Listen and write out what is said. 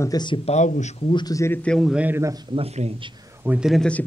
Antecipar alguns custos e ele ter um ganho ali na frente. Ou então ele antecipar.